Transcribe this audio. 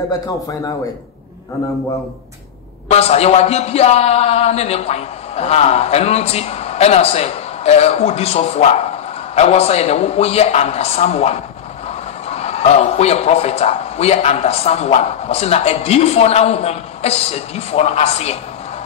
Bɛka wo final word anaa mboa wo. Masa, yɛwɔ adeɛ biara ne ne kwan. Ahaa, ɛno nti ɛna sɛ wodi sɔfoɔ a, ɛwɔ sɛ yɛdɛ woyɛ under someone. Woyɛ prophet a, woyɛ under someone. Wɔse na adiyifoɔ no ahonhom hyehyɛ adiyifoɔ no aseɛ.